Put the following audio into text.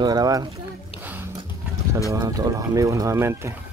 Grabar. Saludos a todos los amigos nuevamente.